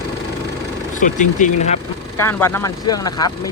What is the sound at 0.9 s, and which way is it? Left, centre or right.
Speech, left.